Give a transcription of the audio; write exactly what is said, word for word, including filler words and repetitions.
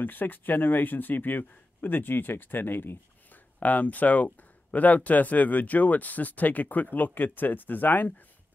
sixth generation C P U with the G T X ten eighty. Um, so without uh, further ado, let's just take a quick look at uh, its design.